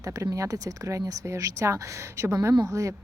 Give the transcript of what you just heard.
Та приміняти це відкровення в своє життя, щоб ми могли.